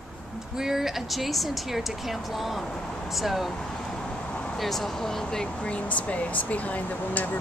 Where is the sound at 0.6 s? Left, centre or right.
Centre.